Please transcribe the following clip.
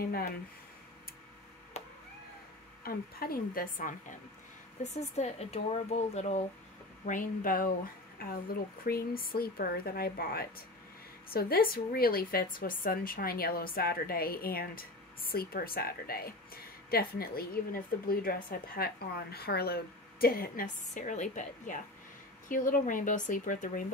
I'm putting this on him. This is the adorable little rainbow little cream sleeper that I bought. So this really fits with Sunshine Yellow Saturday and Sleeper Saturday. Definitely, even if the blue dress I put on Harlow didn't necessarily, but yeah. Cute little rainbow sleeper at the rainbow.